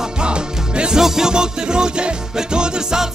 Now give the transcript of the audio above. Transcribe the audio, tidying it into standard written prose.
Pa. Viens rupju muti bruģē, bet otrs.